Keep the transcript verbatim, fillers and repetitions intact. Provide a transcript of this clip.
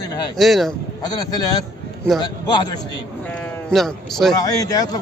اي نعم. هذول ثلاث. نعم. ب واحد وعشرين. نعم صحيح. وراعين جاي يطلب.